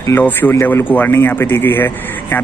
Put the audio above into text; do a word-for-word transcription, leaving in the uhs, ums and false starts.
Low fuel level को warning यहाँ पे दी गई है। यहाँ।